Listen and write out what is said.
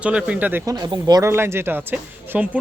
আঁচলের প্রিন্টটা দেখুন এবং বর্ডার লাইন যেটা আছে সম্পূর্ণ।